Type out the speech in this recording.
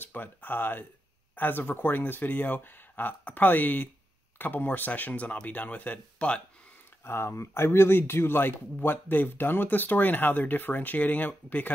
But as of recording this video, probably a couple more sessions and I'll be done with it. But I really do like what they've done with the story and how they're differentiating it, because